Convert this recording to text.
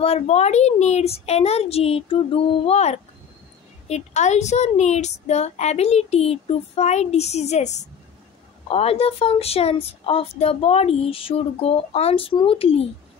Our body needs energy to do work. It also needs the ability to fight diseases. All the functions of the body should go on smoothly.